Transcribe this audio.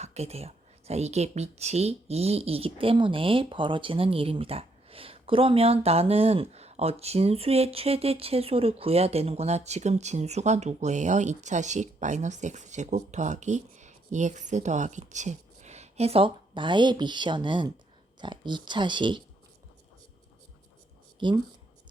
같게 돼요. 자, 이게 밑이 2이기 때문에 벌어지는 일입니다. 그러면 나는 진수의 최대 최소를 구해야 되는구나. 지금 진수가 누구예요? 2차식 마이너스 x제곱 더하기 2x 더하기 7 해서 나의 미션은 자, 2차식인.